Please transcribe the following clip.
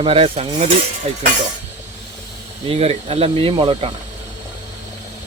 സംഗതി അയക്കും കേട്ടോ. മീൻകറി നല്ല മീൻ മുളകിട്ടാണ്.